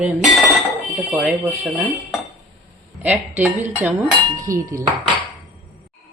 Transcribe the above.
আমি একটা কড়াই বসালাম, 1 টেবিল চামচ ঘি দিলাম।